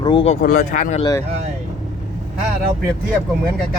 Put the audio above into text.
รู้ก็คนละชั้นกันเลย ใช่ ถ้าเราเปรียบเทียบก็เหมือนกับ